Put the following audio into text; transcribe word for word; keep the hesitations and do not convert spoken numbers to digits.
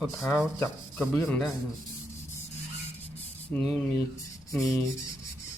เอาเท้าจับกระเบื้องได้นะ นี่มีมี